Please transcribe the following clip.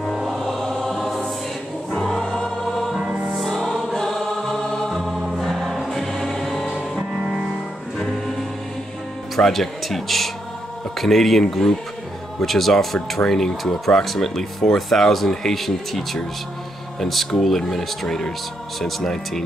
Project Teach, a Canadian group which has offered training to approximately 4,000 Haitian teachers and school administrators since 19.